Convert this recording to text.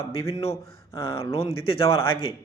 বিভিন্ন লোন দিতে যাওয়ার আগে।